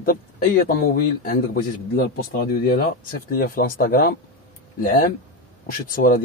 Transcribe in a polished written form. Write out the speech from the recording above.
بالضبط. اي طوموبيل عندك بغيتي تبدلها ال poste radio ديالها، صيفط ليا في الانستغرام العام وشي تصويره.